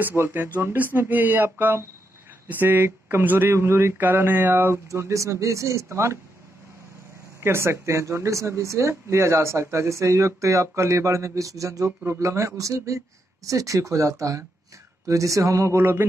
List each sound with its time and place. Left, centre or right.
0.0 s speech: right
4.8 s speech: right
7.3 s speech: right
12.0 s speech: right